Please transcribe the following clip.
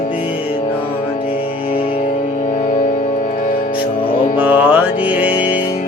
না রে। সবারে।